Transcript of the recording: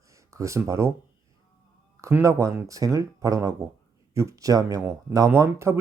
그것은 바로 극락왕생을 발원하고 육자명호 나무아미타불.